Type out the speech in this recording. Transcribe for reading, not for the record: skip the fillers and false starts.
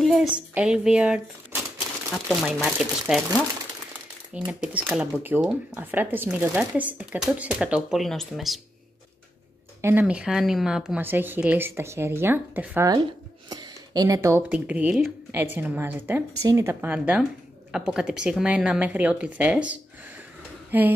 Elviard, από το My Market τις παίρνω. Είναι πίτες καλαμποκιού, αφράτες μυρωδάτες 100%, πολύ νόστιμες. Ένα μηχάνημα που μας έχει λύσει τα χέρια, Tefal, είναι το Opti Grill, έτσι ονομάζεται. Ψήνει τα πάντα, από κατεψυγμένα μέχρι ό,τι θες.